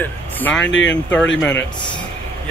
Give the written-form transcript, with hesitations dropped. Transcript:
90 and 30 minutes.